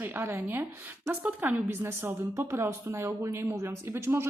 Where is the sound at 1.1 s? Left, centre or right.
Centre.